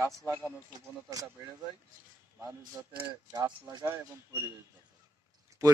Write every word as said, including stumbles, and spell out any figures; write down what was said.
গাছ লাগানোর প্রবণতাটা বেড়ে যায়, মানুষ যাতে গাছ লাগায় এবং পরিবেশ বাঁচায়।